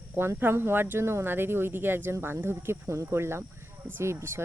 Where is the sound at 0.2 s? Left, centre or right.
Right.